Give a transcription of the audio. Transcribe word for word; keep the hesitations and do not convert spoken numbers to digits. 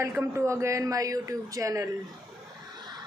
Welcome to again my YouTube channel.